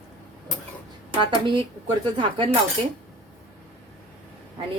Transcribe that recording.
तर आता मी हे कुकरचं झाकण लावते आणि.